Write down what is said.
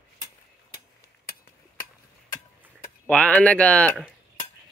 我按那个。